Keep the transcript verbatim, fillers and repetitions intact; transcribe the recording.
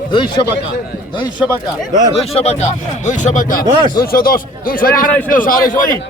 দুইশো টাকা, দুইশো টাকা, দুইশো টাকা, দুইশো টাকা, দুইশো দশ, দুইশো বিশ, দুইশো আড়াইশো।